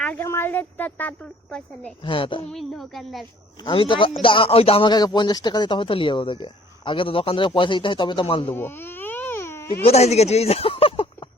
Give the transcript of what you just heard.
আগে মাল দে, তারপর পয়সা দে। হ্যাঁ, তুমি দোকানদার। আমি তো ওই তো আমাকে আগে 50 টাকা দে, তবে তো নিয়ে যাবো তোকে। আগে তো দোকানদারের পয়সা দিতে হয়, তবে তো মাল দেবো। তুই কোথায় শিখেছিস এই?